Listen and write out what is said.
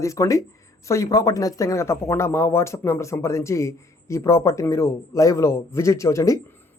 తీసుకోండి. సో ఈ ప్రాపర్టీ నచ్చితే కనుక తప్పకుండా మా వాట్సాప్ నెంబర్ సంప్రదించి ఈ ప్రాపర్టీని మీరు లైవ్లో విజిట్ చేయవచ్చండి.